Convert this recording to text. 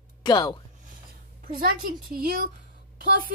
Go. Presenting to you Pluffy.